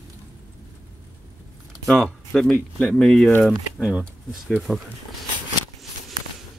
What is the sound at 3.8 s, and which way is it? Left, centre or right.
Speech, centre.